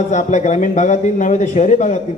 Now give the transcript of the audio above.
आपल्या ग्रामीण भागातील नव्हे तर शहरी भागातील.